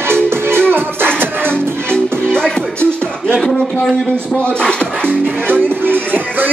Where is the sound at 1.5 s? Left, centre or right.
Left.